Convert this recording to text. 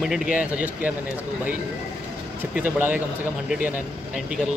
Recommended किया है, suggest किया है मैंने इसको, भाई 36 से बढ़ा के कम से कम 100 या 90 कर।